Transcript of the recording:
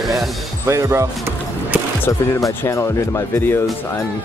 Man. Later, bro. So if you're new to my channel or new to my videos, I'm